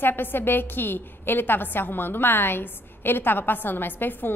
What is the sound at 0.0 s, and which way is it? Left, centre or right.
A woman's voice, left.